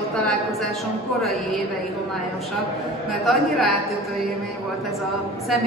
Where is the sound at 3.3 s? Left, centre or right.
Centre.